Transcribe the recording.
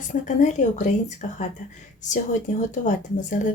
На каналі Українська хата. Сьогодні готуватиму заливний.